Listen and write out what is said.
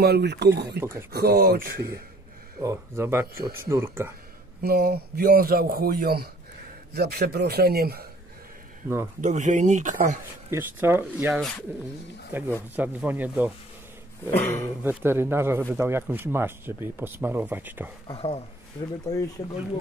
Maluśku, Pokaż, chodź. Szyję. O, zobaczcie, od sznurka. No, wiązał chują, za przeproszeniem. No. Do grzejnika. Wiesz co, ja tego zadzwonię do weterynarza, żeby dał jakąś maść, żeby jej posmarować to. Aha, żeby to jej się goliło.